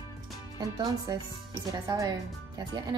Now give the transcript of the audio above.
Entonces, quisiera saber qué hacías en